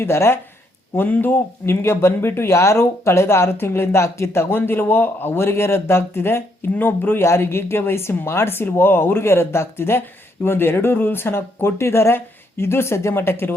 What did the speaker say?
ಇದ್ದಾರೆ. ಒಂದು ನಿಮಗೆ ಬಂದ್ಬಿಟ್ಟು ಯಾರು ಕಳೆದ 6 ತಿಂಗಳಿಂದ ಅಕ್ಕಿ ತಗೊಂಡಿಲ್ವೋ ಅವರಿಗೆ ರದ್ದಾಗ್ತಿದೆ. ಇನ್ನೊಬ್ರು ಯಾರಿಗೆ KYC ಮಾಡಿಸಿಲ್ವೋ ಅವ್ರಿಗೆ ರದ್ದಾಗ್ತಿದೆ. ಈ ಒಂದು ಎರಡು ರೂಲ್ಸನ್ನು ಕೊಟ್ಟಿದ್ದಾರೆ. ಇದು ಸದ್ಯ ಮಟ್ಟಕ್ಕಿರುವ.